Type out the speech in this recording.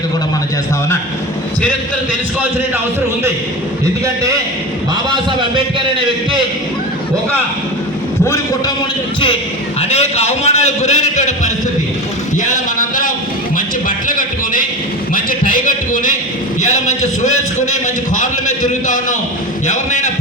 కూడా మనం చేస్తా ఉన్నా. చరిత్ర తెలుసుకోవాల్సిన అవసరం ఉంది. ఎందుకంటే బాబాసాహెబ్ అంబేద్కర్ అనే వ్యక్తి ఒక పూరి కుటుంబం నుంచి వచ్చి అనేక అవమానాలకు గురైనటువంటి పరిస్థితి. ఇవాళ మనందరం మంచి బట్టలు కట్టుకొని, మంచి టై కట్టుకొని, ఇవాళ మంచి షూ వేసుకుని, మంచి కార్ల మీద తిరుగుతా ఉన్నాం. ఎవరినైనా.